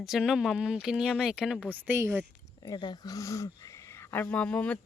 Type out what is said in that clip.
জন্য মাম্মামকে নিয়ে আমার এখানে বসতেই হচ্ছে। এ দেখো, আর মাম্মামের।